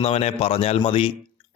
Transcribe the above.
പറഞ്ഞാൽ മതി.